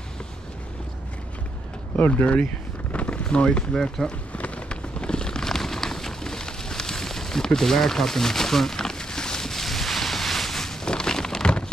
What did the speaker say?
A little dirty. My laptop. You put the laptop in the front.